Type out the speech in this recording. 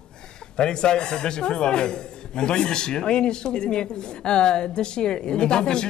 Tani kësaj se deshi fryma vetë. Mendo një dëshirë. O jeni shumë të mirë. Dëshirë. Do ta them.